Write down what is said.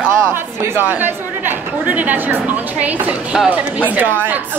Off. We got. You guys ordered it as your entree, so it came with everybody's got.